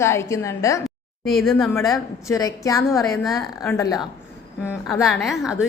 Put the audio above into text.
കായ്ക്കുന്നുണ്ട്. ഇനി ഇത് നമ്മുടെ ചുരയ്ക്ക എന്ന് പറയുന്ന ഉണ്ടല്ലോ, അതാണ്. അത്.